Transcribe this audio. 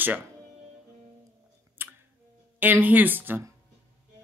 In Houston.